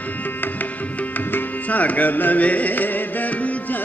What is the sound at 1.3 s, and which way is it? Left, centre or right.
Music, left.